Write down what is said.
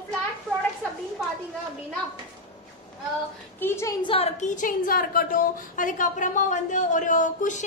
Flat products அப்படின்னு பார்த்தீங்க அப்படின்னா கீ செயின்ஸாக இருக்கட்டும், அதுக்கப்புறமா வந்து ஒரு குஷன்.